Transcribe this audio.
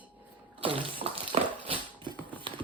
Comme ça.